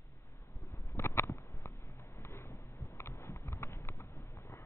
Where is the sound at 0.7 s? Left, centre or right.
Left.